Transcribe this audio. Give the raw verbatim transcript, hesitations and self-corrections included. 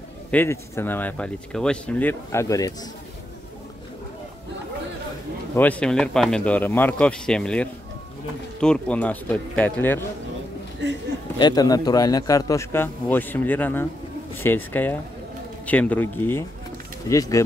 Видите, ценовая политика? восемь лир огурец. восемь лир помидоры. Морковь семь лир. Турп у нас стоит пять лир. Это натуральная картошка. восемь лир она. Сельская. Чем другие. Здесь.